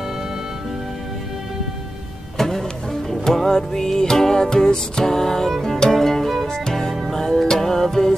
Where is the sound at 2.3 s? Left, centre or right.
Centre.